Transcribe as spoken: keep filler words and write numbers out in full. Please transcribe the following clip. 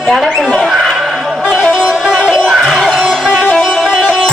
ಬೇಡ ಕಣ್ರಿ.